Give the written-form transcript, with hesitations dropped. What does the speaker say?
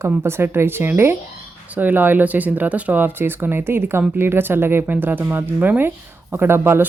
Compulsory try చేయండి. So ఇలా oil వచ్చేసిన తర్వాత స్టవ్ ఆఫ్ చేసుకుని అయితే ఇది కంప్లీట్గా చల్లగా అయిపోయిన తర్వాత మాత్రమే ఒక డబ్బాలో.